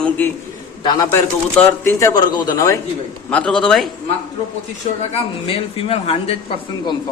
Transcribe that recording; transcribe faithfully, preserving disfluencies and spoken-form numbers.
এমনকি টানা পায়ের কবুতর, তিন চার পরের কবুতর না ভাই? জি ভাই। মাত্র কত ভাই? মাত্র পঁচিশশো টাকা, male female hundred percent confirm.